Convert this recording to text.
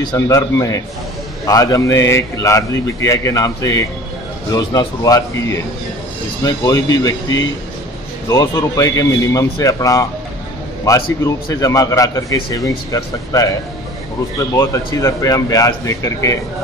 इस संदर्भ में आज हमने एक लाडली बिटिया के नाम से एक योजना शुरुआत की है, जिसमें कोई भी व्यक्ति 200 रुपये के मिनिमम से अपना मासिक रूप से जमा करा करके सेविंग्स कर सकता है और उस पर बहुत अच्छी दर पे हम ब्याज दे करके।